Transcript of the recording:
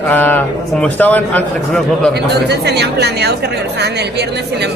A como estaban antes de que nosotros la responsabilidad. Entonces tenían planeado que regresaran el viernes, sin embargo.